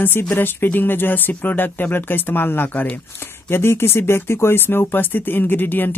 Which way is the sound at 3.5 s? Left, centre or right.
Left.